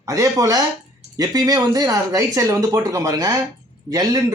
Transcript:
அதே போல் எப்பயுமே வந்து நான் ரைட் சைடில் வந்து போட்டிருக்கேன் பாருங்கள், எல்லுன்ற.